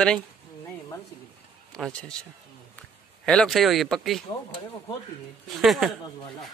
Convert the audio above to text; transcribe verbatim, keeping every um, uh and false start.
नहीं नहीं मनसी। अच्छा अच्छा हेलो सही होगी पक्की। खोती है। वाला।